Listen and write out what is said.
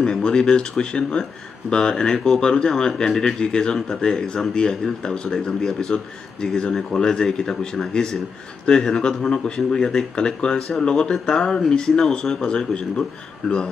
Memory based question হয় বা এনেকৈ ক'ব পাৰোঁ যে আমাৰ কেণ্ডিডেট যিকেইজন তাতে এক্সাম দি আহিল, তাৰপিছত এক্সাম দিয়াৰ পিছত যিকেইজনে ক'লে যে এইকেইটা কুৱেশ্যন আহিছিল, তো সেনেকুৱা ধৰণৰ কুৱেশ্যনবোৰ ইয়াতে কালেক্ট কৰা হৈছে আৰু লগতে তাৰ নিচিনা ওচৰে পাঁজৰে কুৱেশ্যনবোৰ লোৱা।